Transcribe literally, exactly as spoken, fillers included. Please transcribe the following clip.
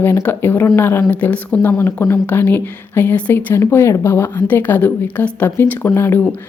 వెనక ఎవరున్నారని తెలుసుకుందాం అనుకున్నాం, కానీ ఆ ఎస్ఐ చనిపోయాడు బావా. అంతేకాదు వికాస్ తప్పించుకున్నాడు.